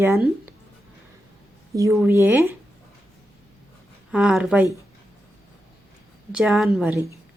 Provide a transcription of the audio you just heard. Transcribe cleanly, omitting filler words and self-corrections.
January.